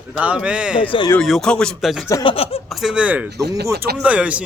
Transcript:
그 다음에 나 진짜 욕하고 싶다 진짜. 학생들 농구 좀 더 열심히.